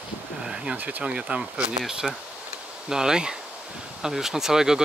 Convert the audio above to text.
I on się ciągnie tam pewnie jeszcze dalej, ale już na całego go